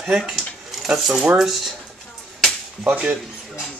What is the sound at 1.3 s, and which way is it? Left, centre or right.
Speech, centre.